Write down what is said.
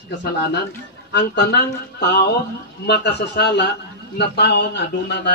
Kasalanan. Ang tanang tao makasasala na tao nga aduna.